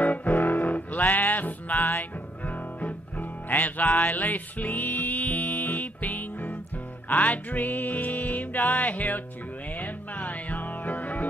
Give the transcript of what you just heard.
Last night, as I lay sleeping, I dreamed I held you in my arms.